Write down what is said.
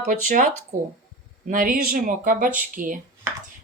Спочатку наріжемо кабачки.